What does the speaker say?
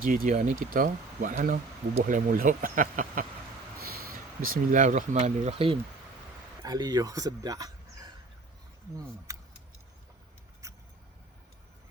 Biji dio ni kito buat lano, bubuh dale muluk. Bismillahirrahmanirrahim. Air liur sedak.